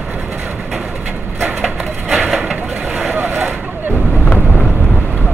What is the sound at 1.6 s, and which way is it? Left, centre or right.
Wood, centre.